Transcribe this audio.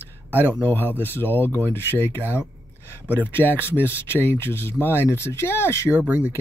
I don't know how this is all going to shake out, but if Jack Smith changes his mind and says, yeah, sure, bring the